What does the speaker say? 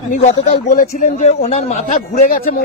আপনি গতকাল বলেছিলেন যে ওনার মাথা ঘুরে গেছে।